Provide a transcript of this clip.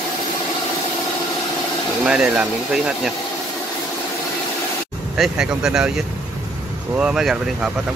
Những máy đây làm miễn phí hết nha. Ê, hai container chứ của máy gạch Liên Hợp ở tổng.